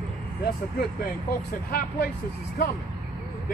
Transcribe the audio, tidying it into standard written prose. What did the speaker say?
That's a good thing. Folks in high places is coming.